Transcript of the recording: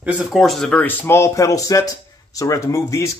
This, of course, is a very small pedal set, so we're going to have to move these